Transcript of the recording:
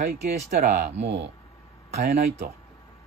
会計したらもう買えないと。